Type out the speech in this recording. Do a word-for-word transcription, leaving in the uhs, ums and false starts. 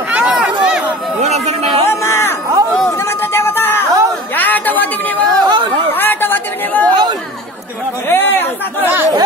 దేవత ఏట వద్దు నీవు, ఏట వద్దు నీవు.